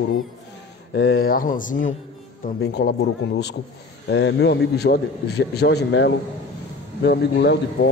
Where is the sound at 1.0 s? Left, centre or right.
Left.